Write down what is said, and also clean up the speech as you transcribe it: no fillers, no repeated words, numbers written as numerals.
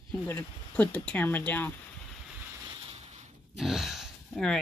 I'm going to put the camera down. Alright.